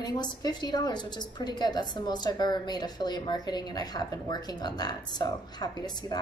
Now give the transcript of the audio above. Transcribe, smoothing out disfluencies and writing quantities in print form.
Was $50, which is pretty good. That's the most I've ever made affiliate marketing, and I have been working on that, so happy to see that.